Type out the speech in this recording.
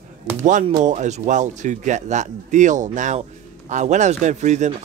One more as well to get that deal. Now, when I was going through them,